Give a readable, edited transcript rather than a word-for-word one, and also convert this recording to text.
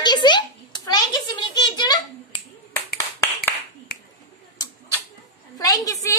Kiss, flying kiss Milky ఇచ్చుడు. Flying kiss.